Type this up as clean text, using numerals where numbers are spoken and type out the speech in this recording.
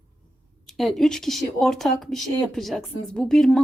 Evet, 3 kişi ortak bir şey yapacaksınız. Bu bir